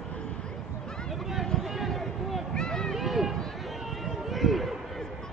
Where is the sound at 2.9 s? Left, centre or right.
Centre.